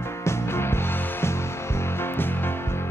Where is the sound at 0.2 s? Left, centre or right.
Left.